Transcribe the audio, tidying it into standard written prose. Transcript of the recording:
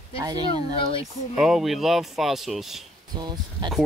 Hiding in those. Really cool. Oh, we love fossils. Fossils.